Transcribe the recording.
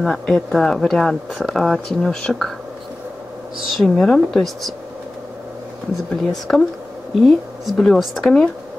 Это вариант тенюшек с шиммером, то есть с блеском и с блестками.